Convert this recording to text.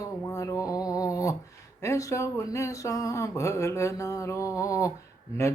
મારો, એ સૌને સાંભળનારો.